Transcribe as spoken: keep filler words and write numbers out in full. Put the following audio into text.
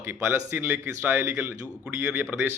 പലസ്തീനിലേക്ക് ഇസ്രായേലികൾ കുടിയേറിയ പ്രദേശ.